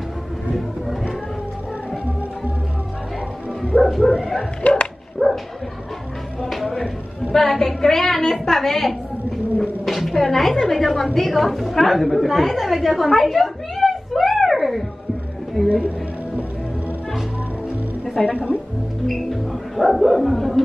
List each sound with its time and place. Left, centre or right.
3.8 s bow-wow: centre
4.6 s dog: left
5.2 s dog: right
6.4 s a sound: centre
7.3 s a woman's voice: centre
15.6 s a woman's voice: centre
18.3 s speech: right
19.8 s speech: centre